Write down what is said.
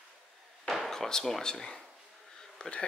Quite small actually. But